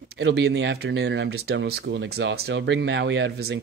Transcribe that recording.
It'll be in the afternoon and I'm just done with school and exhausted. I'll bring Maui out of his